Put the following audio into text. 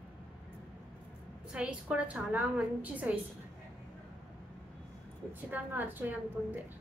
Size కూడా చాలా మంచి సైజ్, ఖచ్చితంగా అరచేయి అంత ఉంది.